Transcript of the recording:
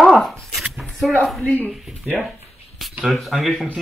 Ja, soll auch liegen. Ja. Soll es angeblich funktionieren?